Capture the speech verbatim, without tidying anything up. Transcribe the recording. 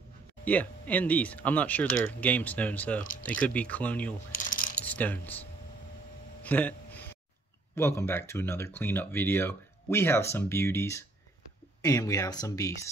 Yeah, and these. I'm not sure they're game stones though. They could be colonial stones. Welcome back to another cleanup video. We have some beauties and we have some beasts.